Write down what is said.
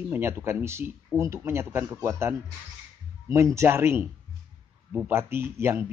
Menyatukan misi untuk menyatukan kekuatan, menjaring bupati yang